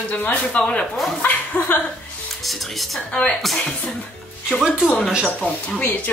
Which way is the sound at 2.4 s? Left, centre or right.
Centre.